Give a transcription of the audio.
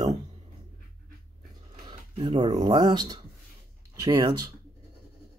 And our last chance.